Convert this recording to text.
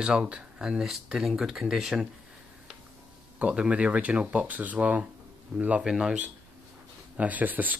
Old and they're still in good condition. Got them with the original box as well. I'm loving those. That's just the